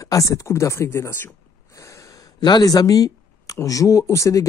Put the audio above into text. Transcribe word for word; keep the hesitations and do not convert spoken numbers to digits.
À cette Coupe d'Afrique des Nations. Là, les amis, on joue au Sénégal.